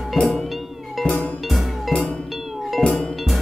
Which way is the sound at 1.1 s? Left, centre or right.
Left.